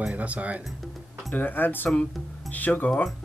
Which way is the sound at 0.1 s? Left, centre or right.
Right.